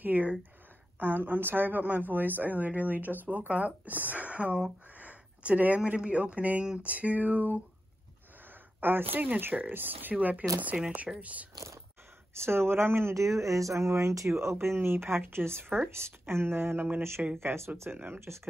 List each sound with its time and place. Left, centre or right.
0.0 s a sound: right
0.9 s a woman's voice: right
4.9 s a sound: right
5.9 s a woman's voice: right
8.8 s a woman's voice: right
10.7 s speech: centre
12.4 s speech: right
13.1 s speech: right
17.4 s speech: right
17.9 s speech: right
18.2 s speech: right